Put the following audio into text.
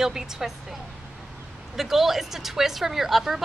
You'll be twisting. The goal is to twist from your upper